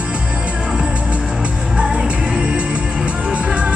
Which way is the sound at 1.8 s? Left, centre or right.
Right.